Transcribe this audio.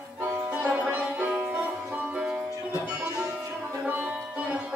(no speech)